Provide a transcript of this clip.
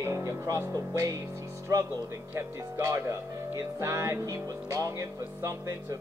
Across the waves, he struggled and kept his guard up. Inside, he was longing for something to